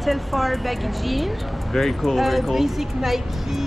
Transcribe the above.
Telfar baggy jean. Very cool, very cool. Basic Nike.